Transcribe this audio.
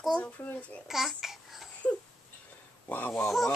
Some prune juice. Wow, wow, wow.